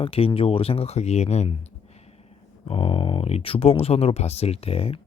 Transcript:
개인적으로 생각하기에는 이 주봉선으로 봤을 때.